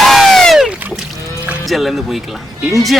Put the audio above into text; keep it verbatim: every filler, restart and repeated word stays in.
இஞ்சல்ல இருந்து போய்க்கலாம். இஞ்சி.